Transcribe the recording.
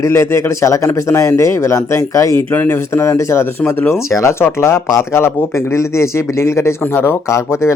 అయితే ఇక్కడ చాలా కనిపిస్తున్నాయండి. వీళ్ళంతా ఇంకా ఇంట్లోనే నివసిస్తున్నారండి. చాలా అదృష్టవంతులు. చాలా చోట్ల పాతకాలపు పెంకుటిల్లు తీసి బిల్డింగ్లు కట్టేసుకుంటున్నారు. కాకపోతే.